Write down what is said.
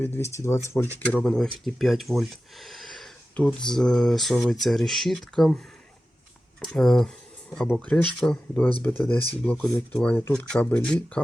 Від 220 вольт, який робить на виході 5 вольт. Тут засовується решітка або кришка до SBT10 блоку дектування. Тут кабель.